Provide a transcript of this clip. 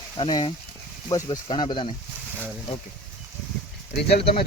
અને બસ બસ, ઘણા બધાને. ઓકે, રિઝલ્ટ તમે.